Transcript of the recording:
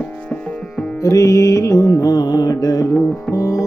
Reel ಮಾಡಲು.